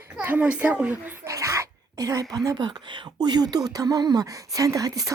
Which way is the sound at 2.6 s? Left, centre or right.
Right.